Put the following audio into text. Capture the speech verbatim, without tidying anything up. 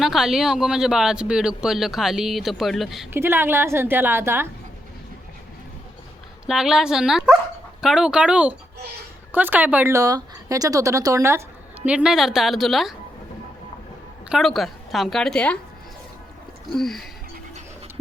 ना खाली. अगं, म्हणजे बाळाचं बेडूक पडलं खाली, इथं पडलं. किती लागलं असेल त्याला आता? लागलं असेल ना? काढू काढू. कस काय पडलं? याच्यात होतं ना तोंडात, नीट नाही धरता आलं तुला. काढू का? थांब, काढते हा.